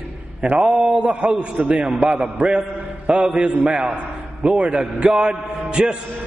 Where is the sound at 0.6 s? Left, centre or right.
Right.